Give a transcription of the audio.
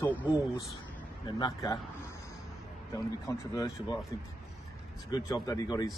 Thought Wolves and Maka, don't want to be controversial, but I think it's a good job that he got his